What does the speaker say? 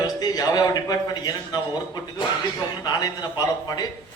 ವ್ಯವಸ್ಥೆ, ಯಾವ ಯಾವ ಡಿಪಾರ್ಟ್ಮೆಂಟ್ ಏನೇನು ನಾವು ವರ್ಕ್ ಕೊಟ್ಟಿದ್ವಿ, ಖಂಡಿತವಾಗ್ಲೂ ನಾಳೆಯಿಂದ ಫಾಲೋ ಅಪ್ ಮಾಡಿ.